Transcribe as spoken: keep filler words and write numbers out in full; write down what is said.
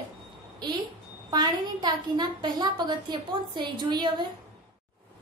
એ પાણીની ટાંકીના પહેલા પગથિયે પહોંચશે એ જોઈએ હવે.